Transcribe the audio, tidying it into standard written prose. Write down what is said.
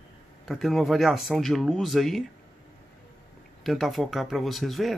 Tá tendo uma variação de luz aí. Vou tentar focar para vocês verem.